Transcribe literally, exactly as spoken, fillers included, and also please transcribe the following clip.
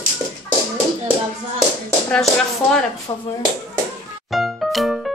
Pra lavar. Pra jogar fora, por favor.